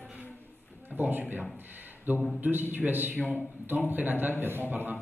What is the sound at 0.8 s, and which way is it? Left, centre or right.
A woman's voice, right.